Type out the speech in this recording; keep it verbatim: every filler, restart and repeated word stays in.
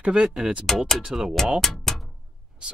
Of it, and it's bolted to the wall.